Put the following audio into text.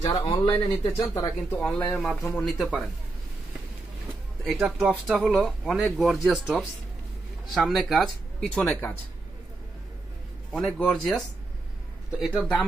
যারা অনলাইনে নিতে চান তারা কিন্তু অনলাইনের মাধ্যমেও নিতে পারেন। এটা টপসটা হলো অনেক গর্জিয়াস টপস, সামনে কাজ পিছনে কাজ, অনেক গর্জিয়াস। তো এটার দাম।